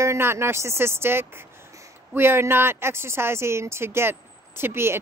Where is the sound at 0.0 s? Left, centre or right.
Right.